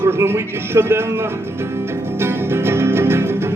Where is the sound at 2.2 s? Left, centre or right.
Right.